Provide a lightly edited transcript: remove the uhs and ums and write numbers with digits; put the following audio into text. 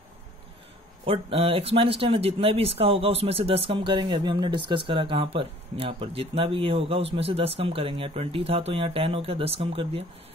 और x minus 10 जितना भी इसका होगा उसमें से 10 कम करेंगे। अभी हमने डिस्कस करा कहाँ पर, यहाँ पर जितना भी ये होगा उसमें से 10 कम करेंगे। यहाँ 20 था तो यहाँ 10 हो गया, 10 कम कर दिया।